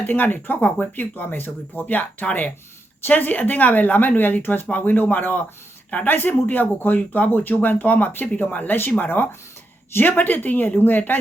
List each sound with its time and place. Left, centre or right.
0.0 s speech: left